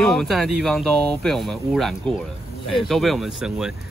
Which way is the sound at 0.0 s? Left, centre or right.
Centre.